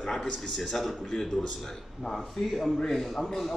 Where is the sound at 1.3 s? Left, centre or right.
Centre.